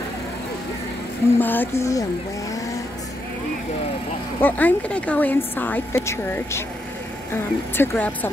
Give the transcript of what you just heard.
Muggy and wet. Well, I'm going to go inside the church to grab some.